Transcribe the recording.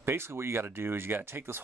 Basically what you got to do is you got to take this